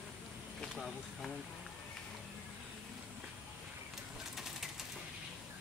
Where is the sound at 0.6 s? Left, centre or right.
Centre.